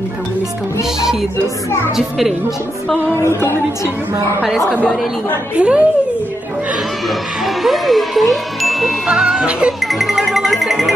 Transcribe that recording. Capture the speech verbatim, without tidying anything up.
Então eles estão vestidos diferentes. Oh, tão bonitinho. Parece com a minha orelhinha. Hey! Hey! Ai, não é pra você.